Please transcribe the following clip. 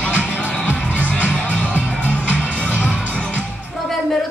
Robert.